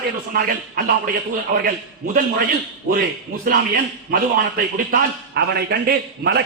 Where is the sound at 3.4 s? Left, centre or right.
Right.